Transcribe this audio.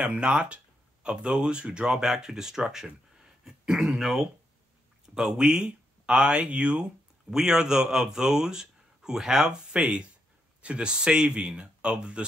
Am not of those who draw back to destruction. No, but we, I, you, we are of those who have faith to the saving of the